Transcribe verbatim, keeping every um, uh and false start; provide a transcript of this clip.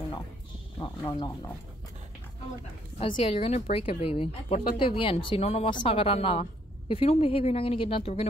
No, no, no, no, no. Azia, you're gonna break it, baby. Pórtate bien, si no, no vas a agarrar nada. If you don't behave, you're not gonna get nothing. We're gonna